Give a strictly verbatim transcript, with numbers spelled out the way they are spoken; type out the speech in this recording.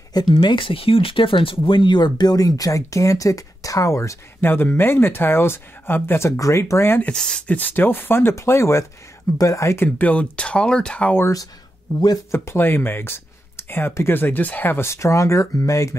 It makes a huge difference when you are building gigantic towers. Now the Magna-Tiles, uh, that's a great brand. It's, it's still fun to play with, but I can build taller towers with the Playmags uh, because they just have a stronger magnet.